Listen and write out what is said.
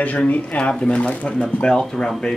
Measuring the abdomen, like putting a belt around baby.